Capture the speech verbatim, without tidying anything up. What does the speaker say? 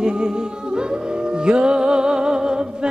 Your